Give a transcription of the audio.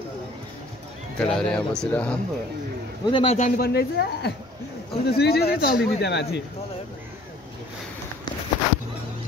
केटाहरू यहाँ बसिरह। उता माथि जानुपर्ने रहेछ। उता सुई सुई चल्दिने त्यहाँ माथि।